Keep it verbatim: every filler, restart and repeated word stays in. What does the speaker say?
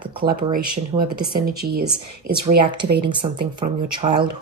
The collaboration, whoever this energy is, is reactivating something from your childhood.